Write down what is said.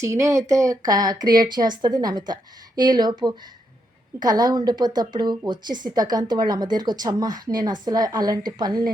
సీనే అయితే క్రియేట్ చేస్తుంది నమిత. ఈలోపు ఇంకా అలా ఉండిపోతప్పుడు వచ్చి సీతాకాంత్ వాళ్ళ అమ్మ దగ్గరికి వచ్చి, అమ్మ నేను అసలు అలాంటి పనులు.